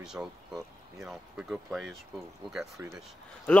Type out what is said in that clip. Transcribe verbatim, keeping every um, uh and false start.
Result, but you know, we're good players. We'll, we'll get through this.